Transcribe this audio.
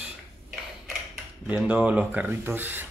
Viendo los carritos.